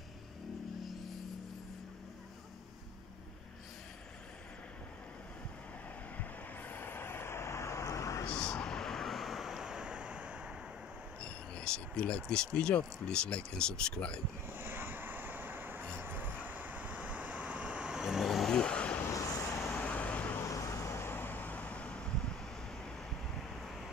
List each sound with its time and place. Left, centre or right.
6.1 s vehicle: left
8.3 s vehicle: centre
11.1 s speech: centre
14.5 s vehicle: right; by 18.5 s centre
18.5 s vehicle: centre
19.9 s vehicle: left
20.4 s vehicle: left; by 22.3 s centre
23.3 s vehicle: centre